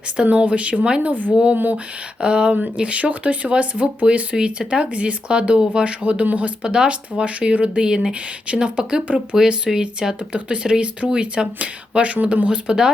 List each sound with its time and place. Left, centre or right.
0.2 s speech: right
1.0 s a woman's voice: right
2.2 s speech: right
3.5 s speech: right
6.6 s speech: right
12.7 s speech: centre